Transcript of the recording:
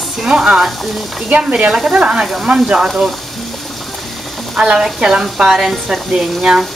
I gamberi alla catalana che ho mangiato alla vecchia Lampara in Sardegna.